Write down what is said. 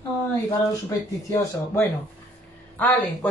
Ay, para los supersticiosos. Bueno, ale, pues.